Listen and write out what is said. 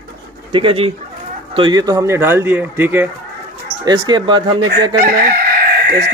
ठीक है जी। तो ये तो हमने डाल दिए, ठीक है। इसके बाद हमने क्या करना है, इसके